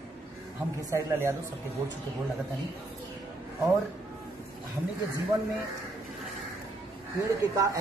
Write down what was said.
हम खेसारी लाल यादव सबके गोड़ छू के गोड़ लगतानी। और हमने के जीवन में पेड़ के का।